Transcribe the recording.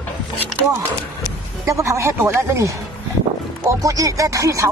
哇，那个螃蟹躲在这里，我估计在退潮。